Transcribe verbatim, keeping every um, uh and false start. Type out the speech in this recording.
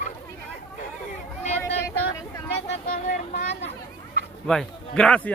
Le tocó, le tocó a su hermana. Vaya, gracias.